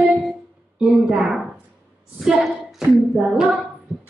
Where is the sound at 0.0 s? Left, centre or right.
Centre.